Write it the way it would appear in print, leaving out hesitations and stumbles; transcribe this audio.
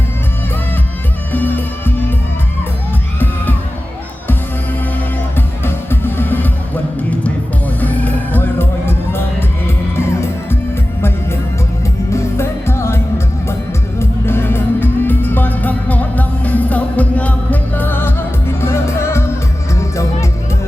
วันนี้ใจปล่อยคอยรออยู่ข้างเวที ไม่เห็นคนดีแฟนอายเหมือนวันเดิมเดิมบ้านหักหมอลำสาวคนงามเพลงลาติดเติมคือเจ้าติดเธอ